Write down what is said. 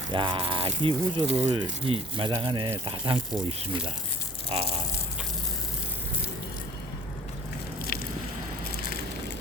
야, 이 우주를 이 마당 안에 다 담고 있습니다. 아.